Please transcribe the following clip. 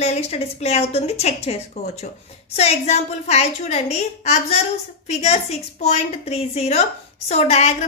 Playlist display అవుతుంది, check చేసుకోవచ్చు. So example 5 చూడండి. Observe figure 6.30. So diagram.